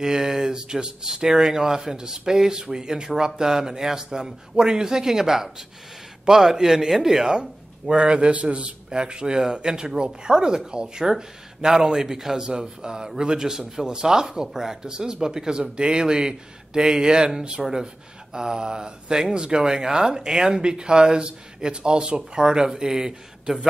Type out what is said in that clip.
is just staring off into space. We interrupt them and ask them, what are you thinking about? But in India, where this is actually an integral part of the culture, not only because of religious and philosophical practices, but because of daily, day-in sort of things going on, and because it's also part of a